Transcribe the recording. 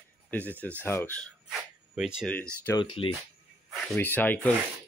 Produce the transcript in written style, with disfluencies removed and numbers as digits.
Visitor's house, which is totally recycled.